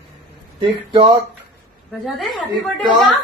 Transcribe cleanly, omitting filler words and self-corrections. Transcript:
TikTok. बजा दे, happy birthday बजा।